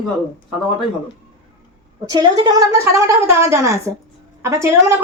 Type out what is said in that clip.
ভালো, সাদা মাটাই ভালো। ও ছেলেও যে কেমন আপনার সাদা মাটা হবে তা আমার জানা আছে। আপনার ছেলেরও মনে হয়।